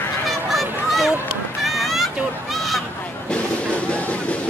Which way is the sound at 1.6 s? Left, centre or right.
Centre.